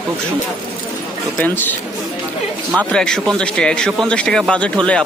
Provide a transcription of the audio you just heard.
খুব সুন্দর। তো ফ্রেন্ডস, মাত্র 150 টাকা, 150 টাকা বাজেট হলে।